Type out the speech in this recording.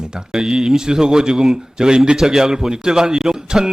이 임시서고 지금 제가 임대차 계약을 보니까 제가 한 1억